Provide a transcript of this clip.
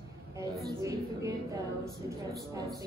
As we forgive those who trespass.